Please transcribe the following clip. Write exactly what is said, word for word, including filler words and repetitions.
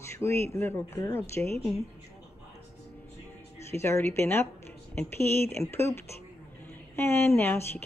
Sweet little girl, Jaden. She's already been up and peed and pooped, and now she